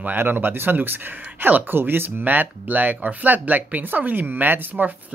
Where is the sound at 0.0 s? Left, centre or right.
Right.